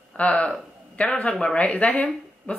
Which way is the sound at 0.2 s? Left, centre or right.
Left.